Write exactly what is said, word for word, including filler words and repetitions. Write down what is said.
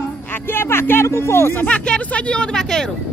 Aqui é vaqueiro com força. Vaqueiro só de onde, vaqueiro?